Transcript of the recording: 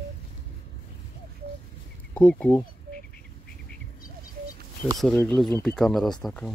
Cucu. Trebuie să reglez un pic camera asta, că.